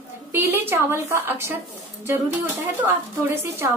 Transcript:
पीले चावल का अक्षत जरूरी होता है, तो आप थोड़े से चावल।